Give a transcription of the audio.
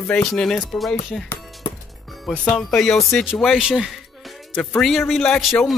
Motivation and inspiration, or something for your situation to free and relax your